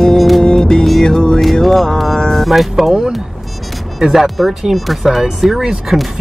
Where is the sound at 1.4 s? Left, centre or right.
Centre.